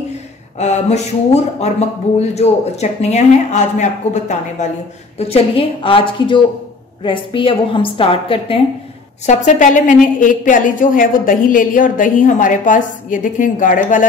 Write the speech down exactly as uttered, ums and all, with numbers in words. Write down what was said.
मशहूर और मकबूल जो चटनियां हैं आज मैं आपको बताने वाली हूँ। तो चलिए आज की जो रेसिपी है वो हम स्टार्ट करते हैं। सबसे पहले मैंने एक प्याली जो है वो दही ले लिया और दही हमारे पास ये देखें गाढ़े वाला।